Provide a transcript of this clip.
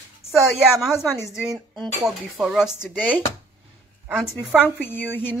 So yeah, my husband is doing Nkwobi for us today. And to be frank with you, he